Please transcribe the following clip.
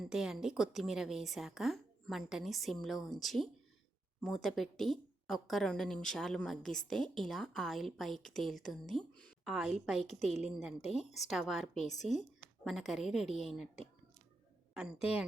అంతే అండి. కొత్తిమీర వేశాక మంటని సిమ్లో ఉంచి మూత పెట్టి ఒక్క 2 నిమిషాలు మగ్గిస్తే ఇలా ఆయిల్ పైకి తేలుతుంది. ఆయిల్ పైకి తేలిందంటే స్టవ్ ఆర్పేసి మన కర్రీ రెడీ అయినట్టే. అంతే.